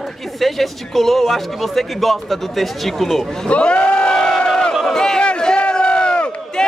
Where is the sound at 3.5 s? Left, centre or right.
Left.